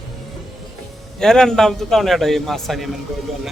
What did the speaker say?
ഞാൻ രണ്ടാമത്തെ തവണയാട്ടോ ഈ മാസാനിയമ്മൻ കോവിൽ വന്നെ.